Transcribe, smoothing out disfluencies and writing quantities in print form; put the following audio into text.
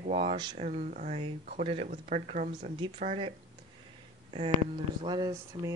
Wash, and I coated it with breadcrumbs and deep fried it. And there's lettuce, tomato.